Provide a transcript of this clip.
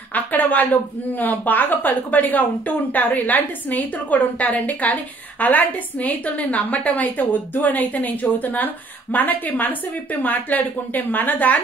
అక్కడ వాళ్ళు బాగా పలుకుబడిగా ఉంటూ ఉంటారు. ఇలాంటి స్నేహితులు కూడా ఉంటారండి. కానీ అలాంటి స్నేహితుల్ని నమ్మటం అయితే వద్దు అని అయితే నేను చెబుతున్నాను. మనకి మనసు విప్పి మాట్లాడుకుంటే మన దాని